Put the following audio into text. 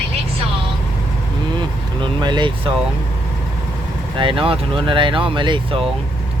เลข2 ถนนหมายเลข2อะไรเนาะถนนอะไรเนาะหมายเลข2